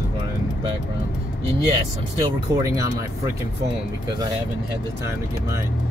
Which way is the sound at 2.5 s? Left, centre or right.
Centre.